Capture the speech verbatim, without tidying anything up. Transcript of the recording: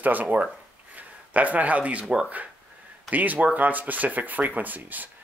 Doesn't work. That's not how these work. These work on specific frequencies.